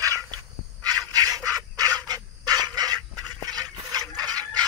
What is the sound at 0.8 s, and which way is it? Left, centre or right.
Bird, right.